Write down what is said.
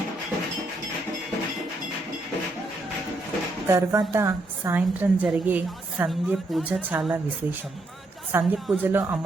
తర్వాత సాయంత్రం జరిగే సంధ్య పూజ చాలా విశేషం. సంధ్య పూజలో.